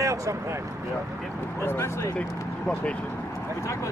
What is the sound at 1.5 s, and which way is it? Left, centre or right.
Speech, left.